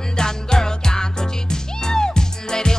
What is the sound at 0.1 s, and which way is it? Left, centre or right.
Music, left.